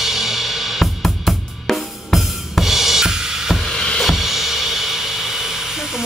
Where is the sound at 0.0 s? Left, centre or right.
Centre.